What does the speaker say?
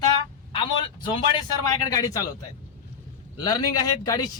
आता अमोल झोंबाडे सर माझ्याकडे गाडी चालवत आहेत. लर्निंग आहेत गाडी.